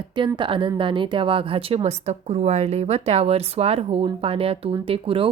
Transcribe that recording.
अत्यंत आनंदाने त्या वाघाचे मस्तक कुरवाळले व त्यावर स्वार होऊन पाण्यातून ते कुरव.